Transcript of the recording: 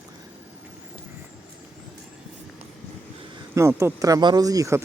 Ну, тут треба роз'їхати.